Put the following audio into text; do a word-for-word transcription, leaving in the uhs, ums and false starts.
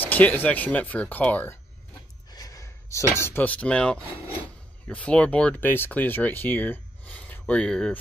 This kit is actually meant for a car. So it's supposed to mount your floorboard basically is right here, where your